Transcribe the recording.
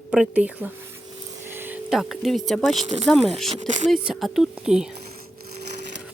Притихла. Так, дивіться, бачите, замерша теплиця, а тут ні.